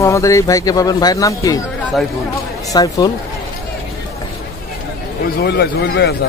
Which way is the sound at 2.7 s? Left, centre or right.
Centre.